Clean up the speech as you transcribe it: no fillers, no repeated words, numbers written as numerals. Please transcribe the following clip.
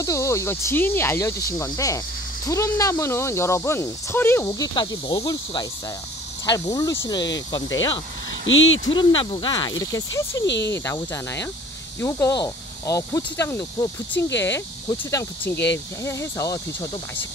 저도 이거 지인이 알려주신 건데 두릅나무는 여러분 설이 오기까지 먹을 수가 있어요. 잘 모르실 건데요. 이 두릅나무가 이렇게 새순이 나오잖아요. 요거 고추장 넣고 부침개, 고추장 부침개 해서 드셔도 맛있고.